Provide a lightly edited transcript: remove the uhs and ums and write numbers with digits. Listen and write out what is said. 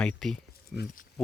माहिती.